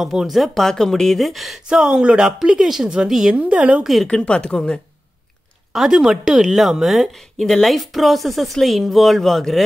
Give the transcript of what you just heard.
காம்பவுண்ட்ஸை பார்க்க முடியுது. ஸோ அவங்களோட அப்ளிகேஷன்ஸ் வந்து எந்த அளவுக்கு இருக்குன்னு பார்த்துக்கோங்க. அது மட்டும் இல்லாமல் இந்த லைஃப் ப்ராசஸஸில் இன்வால்வ் ஆகிற